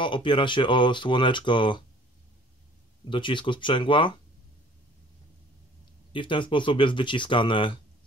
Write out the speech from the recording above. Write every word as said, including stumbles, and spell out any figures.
Opiera się o słoneczko docisku sprzęgła i w ten sposób jest wyciskane.